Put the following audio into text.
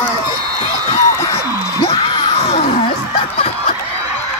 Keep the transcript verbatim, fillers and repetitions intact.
Oh my gosh!